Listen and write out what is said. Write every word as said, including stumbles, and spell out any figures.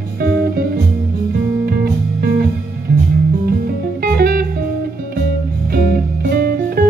(no speech)